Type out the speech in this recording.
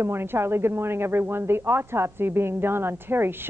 Good morning, Charlie. Good morning, everyone. The autopsy being done on Terry.